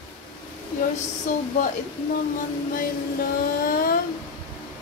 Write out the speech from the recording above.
You're so bait naman, my love.